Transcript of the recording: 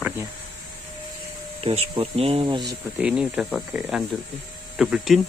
Dashboardnya masih seperti ini, udah pakai Android double din.